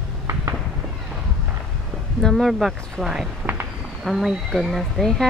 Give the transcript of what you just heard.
No more bugs fly. Oh my goodness, they have.